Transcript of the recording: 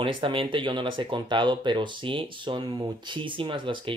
Honestamente yo no las he contado, pero sí son muchísimas las que